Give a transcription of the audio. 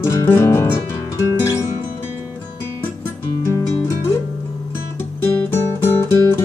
(no speech)